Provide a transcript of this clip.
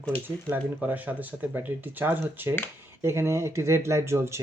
করেছি, plug in করার সাথে সাথে ব্যাটারিটি চার্জ হচ্ছে। এখানে একটি রেড লাইট জ্বলছে।